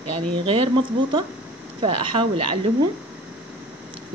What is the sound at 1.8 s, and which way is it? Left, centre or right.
Speech, right.